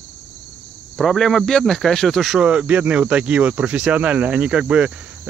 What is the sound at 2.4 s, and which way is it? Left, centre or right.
Speech, centre.